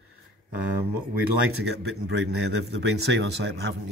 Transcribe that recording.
We'd like to get bittern breeding here. They've been seen on site but haven't